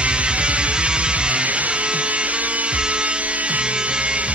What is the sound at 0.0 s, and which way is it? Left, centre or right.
Music, right.